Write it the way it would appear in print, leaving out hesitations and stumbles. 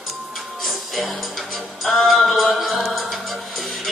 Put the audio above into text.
Спят облака.